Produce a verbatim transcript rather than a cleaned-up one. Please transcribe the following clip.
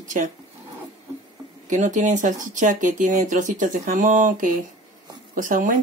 Que no tienen salchicha, que tienen trocitos de jamón, que pues aumenta.